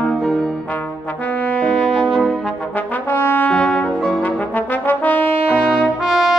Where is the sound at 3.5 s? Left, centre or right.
Left.